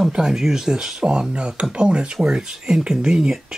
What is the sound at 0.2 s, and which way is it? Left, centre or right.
Speech, centre.